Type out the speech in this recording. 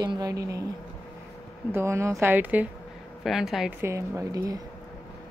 Embroidery नहीं है, दोनों साइड से, फ्रंट साइड से एम्ब्रॉयडरी है।